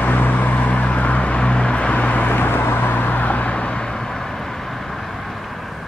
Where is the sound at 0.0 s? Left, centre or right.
Left.